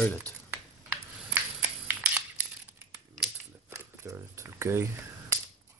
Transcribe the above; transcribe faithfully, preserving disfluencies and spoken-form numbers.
Turn it. Not flip. Turn it. Okay.